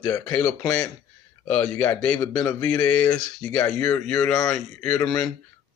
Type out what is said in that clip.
Caleb Plant. You got David Benavidez. You got Yordan Erderman.